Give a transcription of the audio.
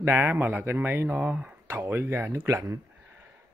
Đá mà là cái máy nó thổi ra nước lạnh.